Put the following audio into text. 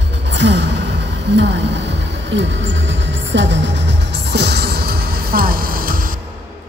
10, 9, 8, 7, 6, 5.